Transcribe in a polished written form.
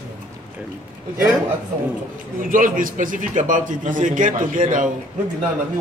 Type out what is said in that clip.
Yeah? You just be specific about it. It's a get together. No be now, na me.